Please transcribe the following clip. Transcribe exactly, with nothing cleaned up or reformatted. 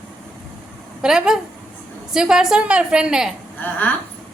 બરાબર શીખવાડશો ને મારા ફ્રેન્ડને? હા હા.